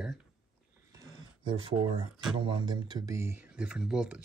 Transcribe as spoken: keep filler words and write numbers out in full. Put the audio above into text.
Therefore, you don't want them to be different voltage.